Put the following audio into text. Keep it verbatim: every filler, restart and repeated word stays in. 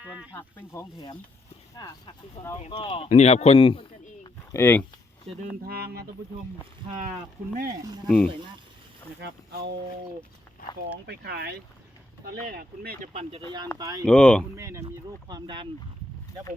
ส่วนผักเป็นของแถม ค่ะผักเป็นของ เรา แถม ก็ อันนี้ครับคน คนกันเอง เอง จะเดินทางนะท่านผู้ชมพาคุณแม่ อืม สวยมาก นะครับ เอาของไปขาย ตอนแรกอ่ะคุณแม่จะปั่นจักรยานไป เออ คุณแม่เนี่ยมีโรคความดัน แล้วผม